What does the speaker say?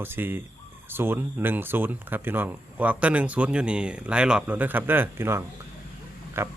4010ครับพี่น้องออกแต่10อยู่นี่หลายรอบแล้วเด้อครับเด้อพี่น้อง ครับ